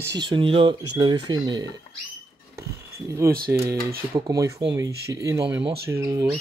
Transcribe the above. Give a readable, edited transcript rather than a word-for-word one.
Ici, ce nid-là, je l'avais fait, mais eux, c'est, je sais pas comment ils font, mais ils chient énormément ces oiseaux-là.